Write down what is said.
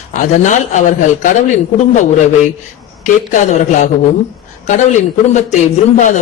அதனால் அவர்கள் கடவுளின் குடும்ப உறவை கேட்காதவர்களாகவும் கடவுளின் குடும்பத்தை விரும்பாத.